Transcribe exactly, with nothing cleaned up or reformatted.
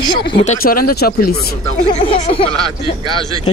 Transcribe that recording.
Bu ta txora, N ta txoma polísia. Estamos aqui com o chocolate, gajo aqui.